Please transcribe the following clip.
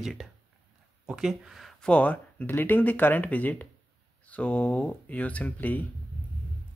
Okay, for deleting the current widget, so you simply